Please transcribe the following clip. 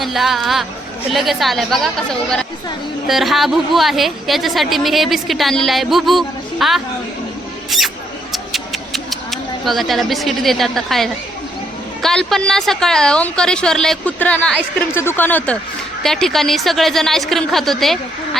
म्हणला आ, तर लगेच आलाय. बघा कसं उभा. तर हा बुबू आहे, याच्यासाठी मी हे बिस्किट आणलेलं आहे. बुबू आ, बघा, त्याला बिस्किट देतात आता खायला. काल पण ना सकाळ ओंकारेश्वरला एक कुत्रा ना आईस्क्रीमचं दुकान होतं, त्या ठिकाणी सगळेजण आईस्क्रीम खात होते.